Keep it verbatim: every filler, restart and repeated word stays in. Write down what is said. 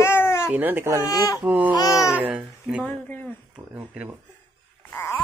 Pina dikelanin ibu ya. Gini, Bu. Bu, gini, Bu.